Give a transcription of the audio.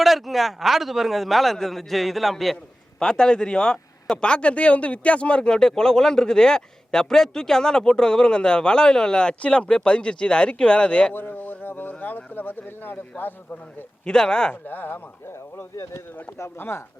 கூட இருக்குங்க, ஆடுது பாருங்க. அது மேலே இருக்குது அந்த இதெல்லாம் அப்படியே பார்த்தாலே தெரியும். பார்க்கறதுக்கே வந்து வித்தியாசமாக இருக்குங்க. அப்படியே கொல கொலன்னு இருக்குது. இது அப்படியே தூக்கி அந்தாண்ட போட்டுருவாங்க பாருங்க. அந்த வலையில உள்ள அச்செல்லாம் அப்படியே பதிஞ்சிருச்சு. இது அரிக்கும் வேற அது. ஒரு காலத்துல வந்து வெளிநாடு பார்சல் பண்ணுது. இதானா? ஆமா. ஆமா.